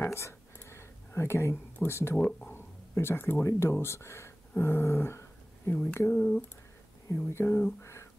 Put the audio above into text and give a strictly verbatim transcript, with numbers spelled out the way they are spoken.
Again, listen to what exactly what it does. Uh, here we go, here we go.